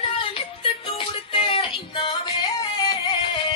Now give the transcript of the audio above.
نال نت ٹور تے رہنا وے۔